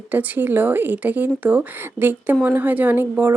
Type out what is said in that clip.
ছিল এটা কিন্তু দেখতে মনে হয় যে অনেক বড়।